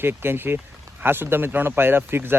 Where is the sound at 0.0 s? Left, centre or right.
Right.